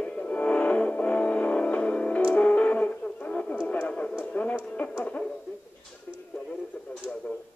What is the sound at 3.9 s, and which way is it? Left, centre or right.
Radio, centre.